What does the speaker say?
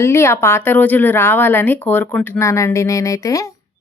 మళ్ళీ ఆ పాత రోజులు రావాలని కోరుకుంటున్నానండి నేనైతే.